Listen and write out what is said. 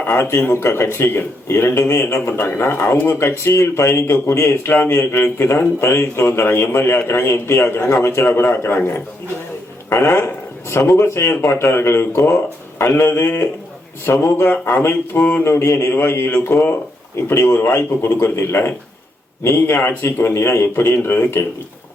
அதிமுக கட்சிகள் இரண்டுமே என்ன பண்றாங்கன்னா, அவங்க கட்சியில் பயணிக்கக்கூடிய இஸ்லாமியர்களுக்கு தான் பிரதிநிதித்துவம் தராங்க. எம்எல்ஏ ஆக்குறாங்க, எம்பி ஆக்குறாங்க, அமைச்சராக கூட ஆக்குறாங்க. ஆனால் சமூக செயற்பாட்டாளர்களுக்கோ அல்லது சமூக அமைப்பினுடைய நிர்வாகிகளுக்கோ இப்படி ஒரு வாய்ப்பு கொடுக்கறது இல்லை. நீங்கள் ஆட்சிக்கு வந்தீங்கன்னா எப்படின்றது கேள்வி.